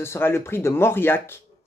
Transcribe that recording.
Ce sera le prix de Mauriac.